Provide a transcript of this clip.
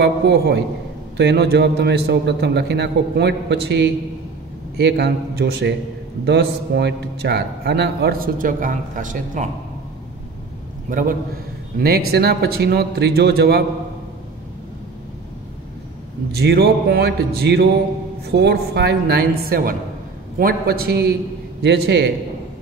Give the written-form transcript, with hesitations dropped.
આપવો હોય તો એનો જવાબ તમે સૌપ્રથમ લખી નાખો. પોઈન્ટ પછી એક આંક જોશે, 10.4. આના અર્થસૂચક આંક થશે 3, બરાબર? નેક્સ્ટ, એના પછીનો ત્રીજો જવાબ 0.04597. પોઈન્ટ પછી જે છે.